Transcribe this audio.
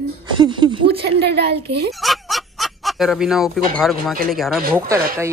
पूंछ अंदर डाल के। यार अभी ना ओपी को बाहर घुमा के लेके आ रहा है, भौंकता रहता है।